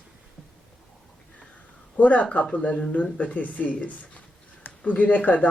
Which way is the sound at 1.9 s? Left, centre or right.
Left.